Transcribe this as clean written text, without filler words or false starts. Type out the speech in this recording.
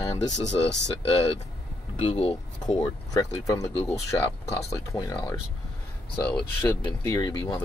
And this is a Google cord directly from the Google shop. Costs like $20. So it should, in theory, be one of the